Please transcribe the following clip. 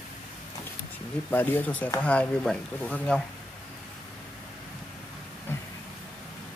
9 lít 3 đĩa cho xe có 27 tốc độ khác nhau.